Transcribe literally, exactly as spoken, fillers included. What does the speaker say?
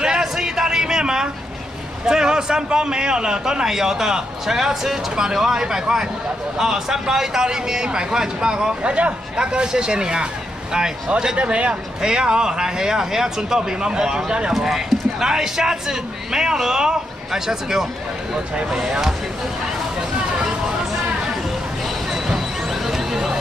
要吃意大利面吗？最后三包没有了，都奶油的。想要吃一百六啊，一百块。哦，三包意大利面一百块，一百块。来这，大哥，谢谢你啊。来，哦，这这没啊。虾啊哦，来虾啊，虾啊，剩倒边拢无啊。来，虾子没有了哦，来虾子给我。我菜没啊。